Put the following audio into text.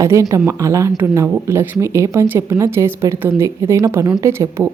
అదేంటమ్మా అలా అంటున్నావు? లక్ష్మి ఏ పని చెప్పినా చేసి పెడుతుంది, ఏదైనా పనుంటే చెప్పు.